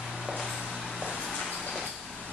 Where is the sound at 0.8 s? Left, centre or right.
Centre.